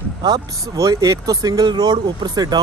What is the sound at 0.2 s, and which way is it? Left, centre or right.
Speech, centre.